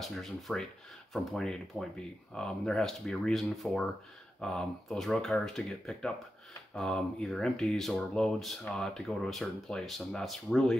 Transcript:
Passengers and freight from point A to point B. There has to be a reason for those rail cars to get picked up, either empties or loads, to go to a certain place. And that's really